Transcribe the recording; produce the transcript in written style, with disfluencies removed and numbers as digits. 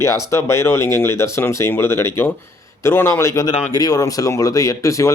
அஷ்ட பைரவலிங்கங்களை தரிசனம் செய்யும் பொழுது கிடைக்கும். திருவண்ணாமலைக்கு வந்து நம்ம கிரிவலம் செல்லும் பொழுது 8 சிவ.